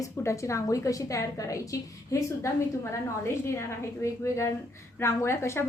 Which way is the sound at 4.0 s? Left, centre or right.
Left.